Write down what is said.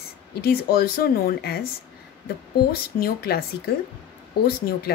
It is also known as the post-neoclassical.